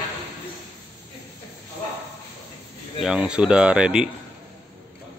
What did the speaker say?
Yang sudah ready.